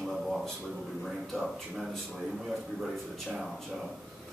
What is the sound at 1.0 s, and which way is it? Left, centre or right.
A man's voice, centre.